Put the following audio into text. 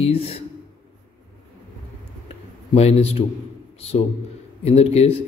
Is minus 2. So in that case,